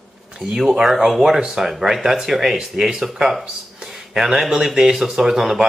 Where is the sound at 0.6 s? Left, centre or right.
Centre.